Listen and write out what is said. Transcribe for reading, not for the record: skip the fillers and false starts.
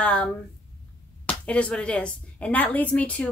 It is what it is. And that leads me to